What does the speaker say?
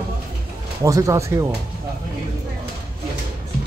我識揸車喎。